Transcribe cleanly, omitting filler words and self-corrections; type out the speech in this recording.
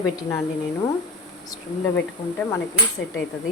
పెట్టినా అండి నేను. స్టిమ్లో పెట్టుకుంటే మనకి సెట్ అవుతుంది.